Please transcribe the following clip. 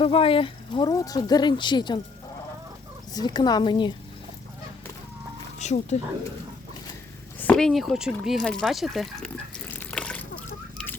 Буває город, що деренчить он з вікна мені чути. Свині хочуть бігати, бачите?